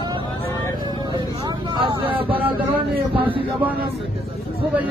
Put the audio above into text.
از برادران فارسی زبانم خوبه.